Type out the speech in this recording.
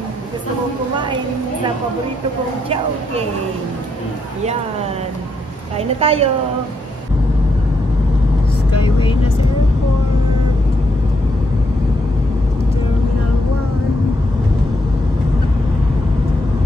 Gusto kong kumain sa paborito kong Chowking. Yan. Kain na tayo. Skyway na sa airport. Terminal 1.